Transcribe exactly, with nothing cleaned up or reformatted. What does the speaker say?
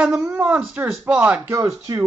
And the monster spot goes to